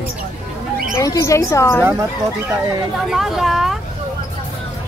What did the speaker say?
Thank you, Jason. Salamat po, Tita A. Magandang umaga.